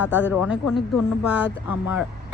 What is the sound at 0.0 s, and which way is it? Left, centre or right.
Speech, centre.